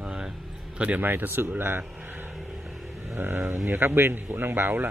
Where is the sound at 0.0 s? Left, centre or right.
Right.